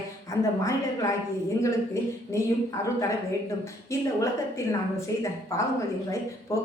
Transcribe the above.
அந்த மானிடர்களாகிய எங்களுக்கு நீயும் அருள் தர வேண்டும். இந்த உலகத்தில் நாங்கள் செய்த பாவங்கள் எங்களை போக்க.